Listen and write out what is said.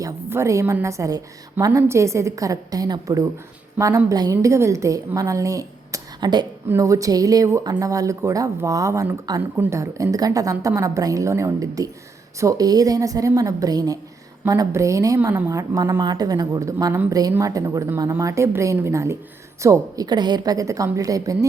ఎవరేమన్నా సరే మనం చేసేది కరెక్ట్ అయినప్పుడు మనం బ్లైండ్గా వెళ్తే మనల్ని అంటే నువ్వు చేయలేవు అన్న వాళ్ళు కూడా వావ్ అనుకుంటారు. ఎందుకంటే అదంతా మన బ్రెయిన్లోనే ఉండిద్ది. సో ఏదైనా సరే మన బ్రెయినే మన మాట వినకూడదు, మనం బ్రెయిన్ మాట వినకూడదు, మన మాటే బ్రెయిన్ వినాలి. సో ఇక్కడ హెయిర్ ప్యాక్ అయితే కంప్లీట్ అయిపోయింది.